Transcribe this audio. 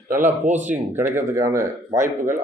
நல்லா போஸ்டிங் கிடைக்கிறதுக்கான வாய்ப்புகள்.